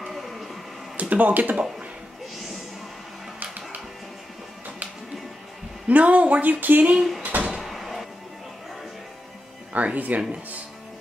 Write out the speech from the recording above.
Get the ball, get the ball. No, are you kidding? Alright, he's gonna miss.